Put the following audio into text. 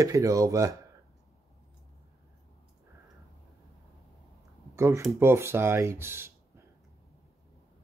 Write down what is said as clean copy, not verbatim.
It over, going from both sides.